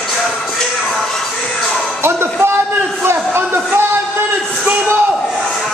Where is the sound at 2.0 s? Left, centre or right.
Right.